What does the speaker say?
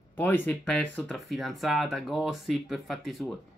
Poi si è perso tra fidanzata, gossip e fatti suoi.